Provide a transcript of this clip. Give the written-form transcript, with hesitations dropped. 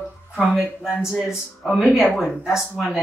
Chromic lenses. Or maybe I wouldn't. That's the one that